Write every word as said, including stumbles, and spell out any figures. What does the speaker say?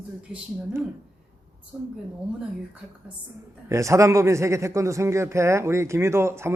계시면은 선교에 너무나 유익할 것 같습니다. 예, 사단법인 세계 태권도 선교협회 우리 김희도 사무.